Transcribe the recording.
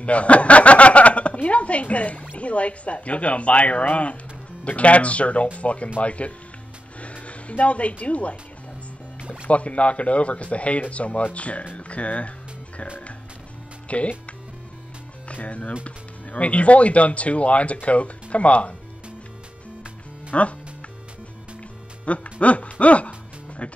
No. You don't think that he likes that? You'll go and buy your own. The cats sure don't fucking like it. No, they do like it. That's the... They fucking knock it over because they hate it so much. Okay. Okay. Okay, nope. I mean, you've only done 2 lines of coke. Come on. Huh? Right.